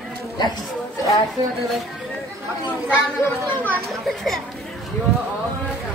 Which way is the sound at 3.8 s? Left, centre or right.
Centre.